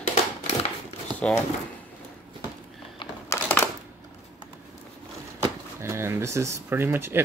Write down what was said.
And this is pretty much it.